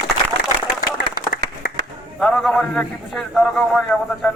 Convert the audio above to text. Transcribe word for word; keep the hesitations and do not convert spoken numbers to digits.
গত পরশু দিন দারোগা বাড়ির একটি বিশেষ দারোগা বাড়ি আমাদের।